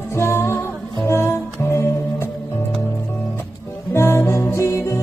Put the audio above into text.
사랑해. 나는 지금.